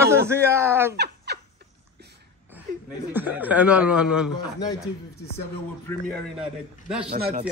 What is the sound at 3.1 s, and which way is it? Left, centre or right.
Speech, centre.